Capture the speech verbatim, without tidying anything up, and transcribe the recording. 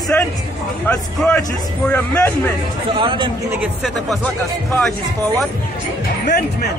Sent as scourges for amendment. So all of them things they get set up as what? As scourges for what? Amendment.